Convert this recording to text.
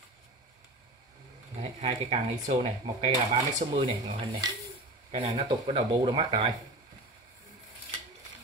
Đấy, hai cái càng ISO này, một cây là 3,60 m này, ngoại hình này. Cái này nó tụt cái đầu bu đầu mắt rồi.